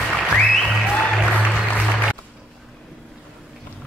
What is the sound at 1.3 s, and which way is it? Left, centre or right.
Music, left.